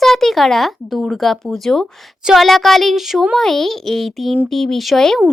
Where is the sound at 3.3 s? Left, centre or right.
Centre.